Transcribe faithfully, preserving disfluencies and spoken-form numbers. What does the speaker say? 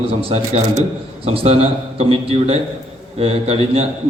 സംസാരിക്കാറുണ്ട്. സംസ്ഥാന കമ്മിറ്റിയുടെ ഏഹ്, കഴിഞ്ഞ.